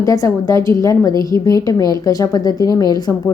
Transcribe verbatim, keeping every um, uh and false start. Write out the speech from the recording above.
कोणत्या चौदा जिल्ह्यांमध्ये ही भेट मिळेल, कशा पद्धतीने मिळेल, संपूर्ण.